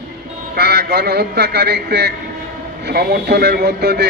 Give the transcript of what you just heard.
তারা গণহত্যাকারীদের সমর্থনের মধ্য দিয়ে।